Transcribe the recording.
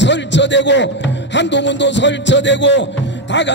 설쳐대고 한동훈도 설쳐대고 다.